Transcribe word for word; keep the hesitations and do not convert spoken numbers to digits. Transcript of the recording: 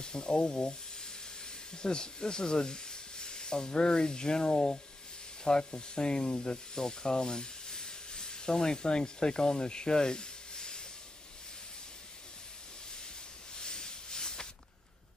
An oval. This is, this is a, a very general type of scene that's real common. So many things take on this shape.